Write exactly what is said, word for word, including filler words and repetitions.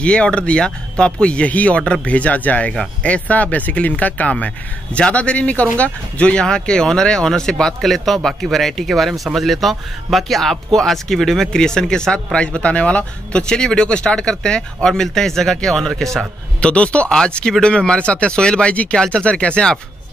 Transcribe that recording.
ये ऑर्डर दिया तो आपको यही ऑर्डर भेजा जाएगा, ऐसा बेसिकली इनका काम है। ज़्यादा देरी नहीं करूंगा, जो यहाँ के ऑनर है ऑनर से बात कर लेता हूँ, बाकी वैरायटी के बारे में समझ लेता हूँ। बाकी आपको आज की वीडियो में क्रिएशन के साथ प्राइस बताने वाला हूँ। तो चलिए वीडियो को स्टार्ट करते हैं और मिलते हैं इस जगह के ऑनर के साथ। तो दोस्तों आज की वीडियो में हमारे साथ है सोहेल भाई जी। क्या हाल चाल सर, कैसे हैं आप?